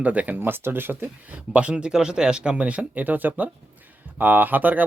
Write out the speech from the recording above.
দেখেন মাস্টার্ডের সাথে বাসন্তী কালার সাথে অ্যাশ কম্বিনেশন। এটা হচ্ছে আপনার হাতার।